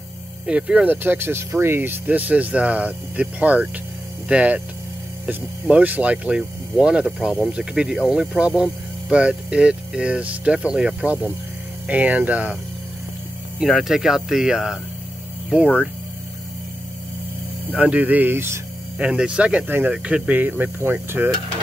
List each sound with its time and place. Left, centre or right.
0.5 s speech: centre
1.0 s speech: right
13.6 s speech: centre
17.6 s speech: centre
18.9 s speech: centre